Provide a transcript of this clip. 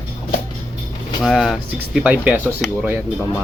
Mga 65 pesos siguro yan, di ba?